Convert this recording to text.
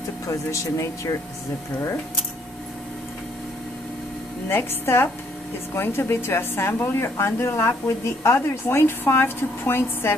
To positionate your zipper. Next up is going to be to assemble your underlap with the other 0.5 to 0.7